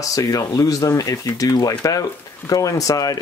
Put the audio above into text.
So you don't lose them if you do wipe out. Go inside.